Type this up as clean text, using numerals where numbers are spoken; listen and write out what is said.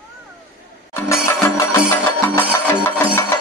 (no speech)